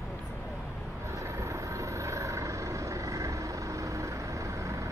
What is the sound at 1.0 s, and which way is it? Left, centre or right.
Vehicle, right.